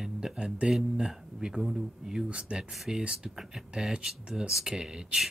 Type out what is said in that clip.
And then we're going to use that face to attach the sketch.